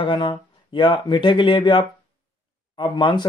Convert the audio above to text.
खाना या मीठे के लिए भी आप मांग सकते।